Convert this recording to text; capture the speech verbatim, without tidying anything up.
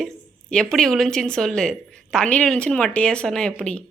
எப்படி விழுந்துச்சின்னு சொல்லு. தண்ணியில் விழுந்துச்சின்னு மொட்டையே சொன்னால் எப்படி?